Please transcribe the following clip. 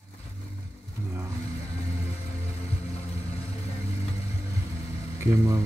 Ja. Gehen wir.